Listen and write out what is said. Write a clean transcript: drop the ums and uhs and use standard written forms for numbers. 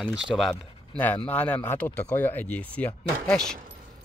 Nincs tovább. Nem, már nem, hát ott a kaja, egyél, szia. Na, hess!